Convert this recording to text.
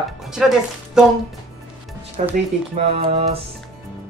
こちらです。ドン。近づいていきます。